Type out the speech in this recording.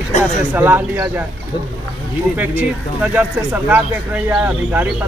से सलाह लिया जाए। उपेक्षित नज़र से सरकार देख रही है, अधिकारी।